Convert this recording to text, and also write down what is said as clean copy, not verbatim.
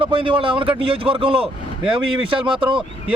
పోయింది వాళ్ళ అవనిగడ్డ నియోజకవర్గంలో. మేము ఈ విషయాలు మాత్రం.